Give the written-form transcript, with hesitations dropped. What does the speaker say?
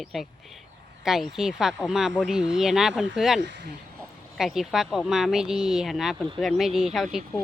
ใส่ไก่ที่ฟักออกมาบ่ดีนะเพื่อนๆ ไก่ที่ฟักออกมาไม่ดีหั้นนะเพื่อนๆ ไม่ดีเท่าที่คว